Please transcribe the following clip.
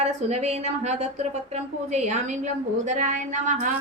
సునవే నమః. దత్తురపత్రం పూజయామి. లంబోదరాయ నమః.